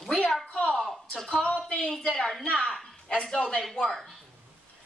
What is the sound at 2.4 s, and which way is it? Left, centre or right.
A woman's voice, left.